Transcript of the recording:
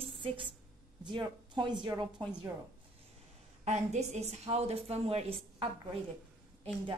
6.0.0. And this is how the firmware is upgraded in the